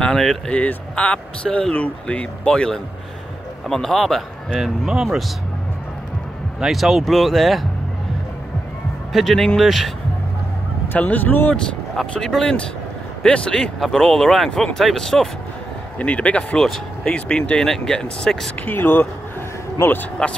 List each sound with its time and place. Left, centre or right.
0.0 s a sound: centre
0.5 s speech: left; by 5.2 s centre
6.6 s speech: centre
9.1 s speech: centre
10.9 s speech: left
12.1 s speech: centre
16.0 s speech: left
16.5 s speech: centre
17.1 s speech: centre
18.6 s speech: left